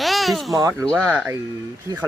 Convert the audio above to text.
Peat moss หรือว่าไอ้ที่เขา